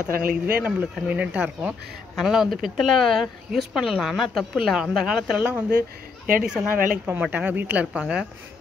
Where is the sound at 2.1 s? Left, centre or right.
Centre.